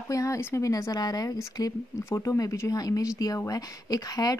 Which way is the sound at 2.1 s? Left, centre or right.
Left.